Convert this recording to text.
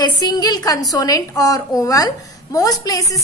A single consonant or vowel. Most places.